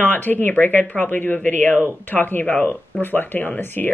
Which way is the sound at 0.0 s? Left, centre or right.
Left.